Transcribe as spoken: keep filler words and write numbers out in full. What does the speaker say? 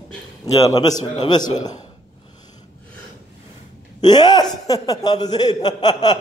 يلا بسم الله بسم الله. Yes، هذا زين.